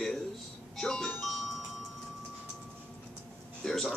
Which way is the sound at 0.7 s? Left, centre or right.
Centre.